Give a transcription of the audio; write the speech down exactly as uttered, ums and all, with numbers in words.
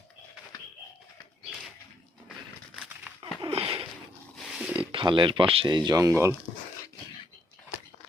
এই খালের পাশে এই জঙ্গল।